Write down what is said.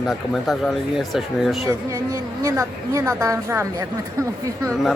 Na komentarze, ale nie jesteśmy jeszcze. Nie nadążamy, jak my to mówimy. Na